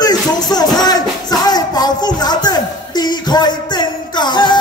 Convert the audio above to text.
对从所在，在宝凤拿灯离开登家。